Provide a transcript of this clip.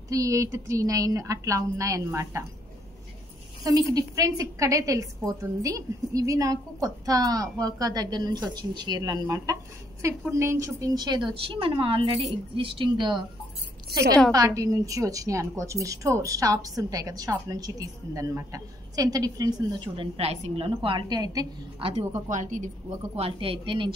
38, 39 అట్లా ఉన్నాయన్నమాట. సో మీకు డిఫరెన్స్ ఇక్కడే తెలిసిపోతుంది. ఇవి నాకు కొత్త వర్కర్ దగ్గర నుంచి వచ్చిన చీరలు అనమాట. సో ఇప్పుడు నేను చూపించేది వచ్చి మనం already existing second party నుంచి వచ్చినాయి అనుకోవచ్చు. మీరు స్టోర్ షాప్స్ ఉంటాయి కదా, షాప్ నుంచి తీసుకుందనమాట. సో ఎంత డిఫరెన్స్ ఉందో చూడండి ప్రైసింగ్లోను. క్వాలిటీ అయితే అది ఒక క్వాలిటీ, ఇది ఒక క్వాలిటీ అయితే నేను.